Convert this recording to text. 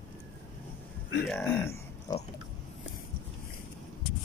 Ayan. Oh.